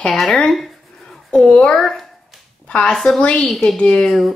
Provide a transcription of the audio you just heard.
Pattern, or possibly you could do